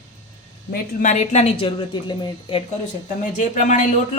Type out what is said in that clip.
મારે એટલાની જ જરૂર હતી એટલે મેં એડ કર્યો છે. તમે જે પ્રમાણે લોટ લો.